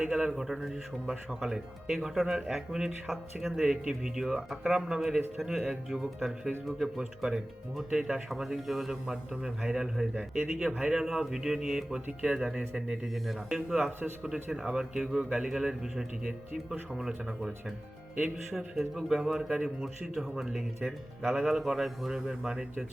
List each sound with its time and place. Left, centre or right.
0.0 s speech: centre
0.4 s a man's voice: centre
6.9 s speech: centre
8.3 s a man's voice: centre
13.1 s speech: centre
18.5 s a man's voice: centre